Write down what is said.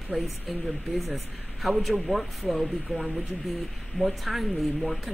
Place in your business? How would your workflow be going? Would you be more timely, more